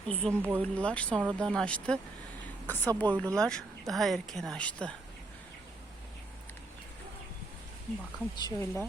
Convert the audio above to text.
Uzun boylular sonradan açtı. Kısa boylular daha erken açtı. Bakın şöyle.